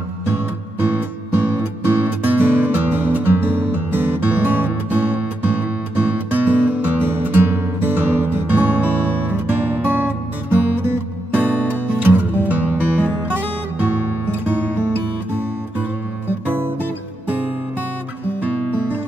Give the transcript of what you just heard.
(no speech)